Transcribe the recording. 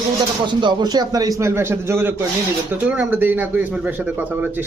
কবুতরটা পছন্দ অবশ্যই আপনারা ইসমাইল ভাইয়ের সাথে যোগাযোগ করে নিয়ে নেবেন। তো চলুন আমরা দেরি না করে ইসমাইল ভাইয়ের সাথে কথা বলার চেষ্টা।